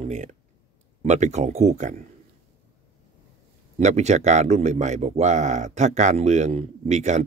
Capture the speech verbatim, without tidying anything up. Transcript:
เนี่ย มันเป็นของคู่กัน นักวิชาการรุ่นใหม่ๆบอกว่าถ้าการเมืองมีการ